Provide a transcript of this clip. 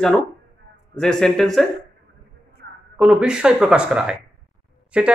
জানো যে সেন্টেন্সে কোনো বিস্ময় প্রকাশ করা হয়, সেটা।